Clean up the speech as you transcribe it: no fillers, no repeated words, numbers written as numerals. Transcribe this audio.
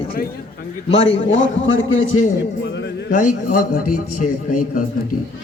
મારી ઓખ ફરકે છે, કંઈક અઘટિત છે, કંઈક અઘટિત.